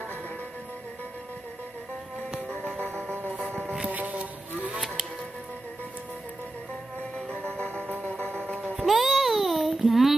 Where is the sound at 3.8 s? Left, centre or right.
Right.